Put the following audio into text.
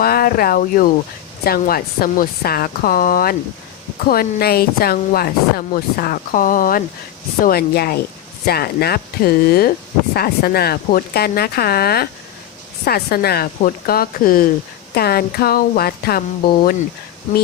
ว่าเราอยู่จังหวัดสมุทรสาคร คนในจังหวัดสมุทรสาคร ส่วนใหญ่จะนับถือศาสนาพุทธกันนะคะ ศาสนาพุทธก็คือการเข้าวัดทำบุญมี